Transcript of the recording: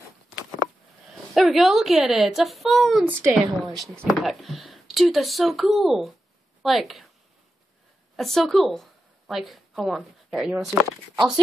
There we go, look at it. It's a phone stand. Hold on, I just need to get back. Dude, that's so cool. Like, that's so cool. Like, hold on. Here, you want to see it? I'll see.